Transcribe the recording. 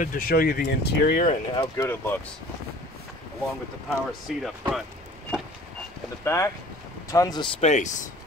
To show you the interior and how good it looks, along with the power seat up front. In the back, tons of space.